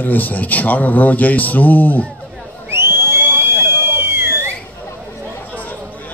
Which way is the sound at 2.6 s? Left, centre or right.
Right.